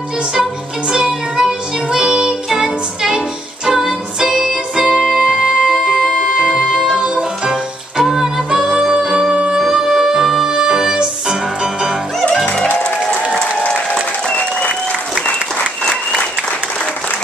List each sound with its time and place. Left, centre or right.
0.4 s music: centre
8.0 s music: centre
8.5 s music: centre